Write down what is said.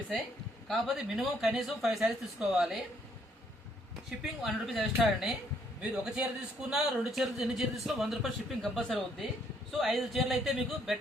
కాకపోతే మినిమం కనీసం 5 శారీస్ తీసుకోవాలి. Shipping 100 rupees extra అండి. మీరు ఒక చీర తీసుకున్నా, రెండు చీరలు, ఎన్ని చీరలు తీసుకున్నా 100 రూపాయలు షిప్పింగ్ కంపల్సరీ అవుద్ది. సో 5 చీరలు అయితే మీకు.